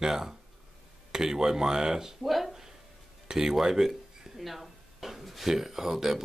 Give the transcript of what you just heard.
Now, can you wipe my ass? What? Can you wipe it? No. Here, hold that.